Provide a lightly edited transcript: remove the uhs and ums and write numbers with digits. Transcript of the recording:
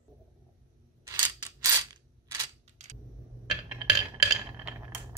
(no speech)